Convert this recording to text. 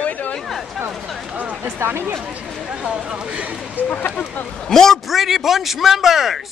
Is Danny here? More Brady Bunch members!